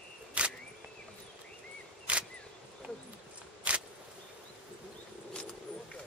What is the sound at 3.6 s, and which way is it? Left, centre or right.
Insect, right.